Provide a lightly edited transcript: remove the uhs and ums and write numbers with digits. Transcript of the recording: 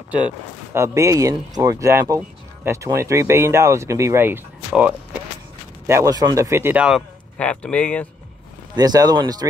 To a billion, for example, that's $23 billion that can be raised. Or that was from the $50 Path to Millions. This other one is